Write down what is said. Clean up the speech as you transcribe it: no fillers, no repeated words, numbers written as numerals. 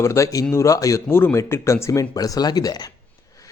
253 metric ton cement ಬಳಸಲಾಗಿದೆ.